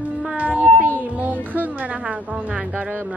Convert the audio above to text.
มาณ4:30แล้วนะคะ ก็งานก็เริ่ม